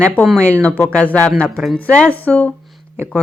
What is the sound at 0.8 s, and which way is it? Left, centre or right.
Speech, left.